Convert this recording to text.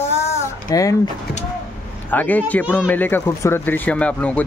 And आगे चेपड़ों मेले का खूबसूरत दृश्य मैं आप लोगों को।